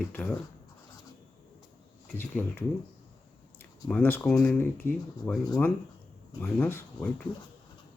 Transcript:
Theta is equal to minus common নিলে কি y one minus y two।